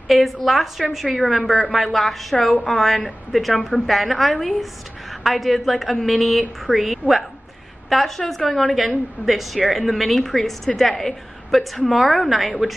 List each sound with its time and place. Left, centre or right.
0.1 s a woman's voice: centre